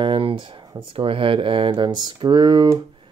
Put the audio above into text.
And let's go ahead and unscrew.